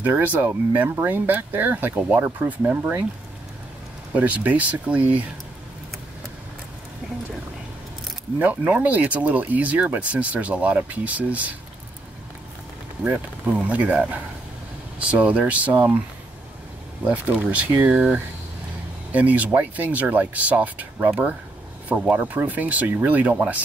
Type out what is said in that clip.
There is a membrane back there, like a waterproof membrane, but it's basically, no, normally it's a little easier, but since there's a lot of pieces, rip, boom, look at that. So there's some leftovers here, and these white things are like soft rubber for waterproofing, so you really don't want to